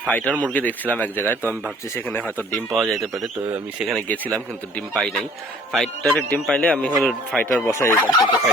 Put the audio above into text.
Fighter মুরগি দেখছিলাম এক জায়গায়, তো আমি ভাবছি সেখানে হয়তো ডিম পাওয়া যেতে পারে। তো আমি সেখানে গেছিলাম, কিন্তু ডিম পাই নাই। ফাইটারের ডিম পাইলে আমি হলো ফাইটার বসাই দিতাম, কিন্তু।